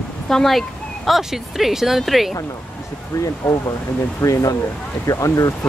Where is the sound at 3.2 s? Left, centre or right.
Left.